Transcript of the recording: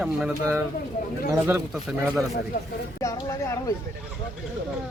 Manager কোথায়? Manager আছে আর কি।